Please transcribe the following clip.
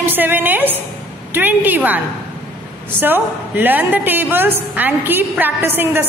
7 is 21. So learn the tables and keep practicing the